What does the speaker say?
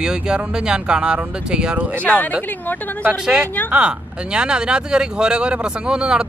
ഉപയോഗിക്കാറുണ്ട്, ഞാൻ കാണാറുണ്ട്, ചെയ്യാറും എല്ലാം ഉണ്ട്. ആരെങ്കിലും ഇങ്ങോട്ട് വന്ന് പക്ഷേ ഞാൻ അതിനകത്ത് കയറി ഘോരഘോര പ്രസംഗമൊന്നും.